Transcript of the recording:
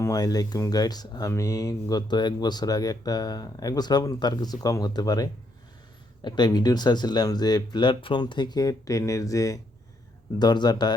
আলাইকুম গাইডস, আমি গত এক বছর আগে এক বছর হবে না, তার কিছু কম হতে পারে, একটা ভিডিও চাইছিলাম যে প্ল্যাটফর্ম থেকে ট্রেনের যে দরজাটা।